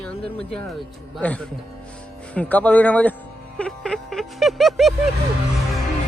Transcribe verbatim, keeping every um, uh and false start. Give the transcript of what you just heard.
અંદર મજા આવે છે બહાર કરતા. કપલ વિના મજા.